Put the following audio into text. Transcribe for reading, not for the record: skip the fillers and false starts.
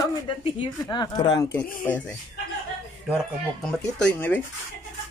Kurang kini kapayas eh. Duha ka buok ng matito yung ibe.